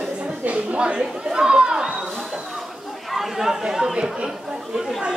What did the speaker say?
Debería de.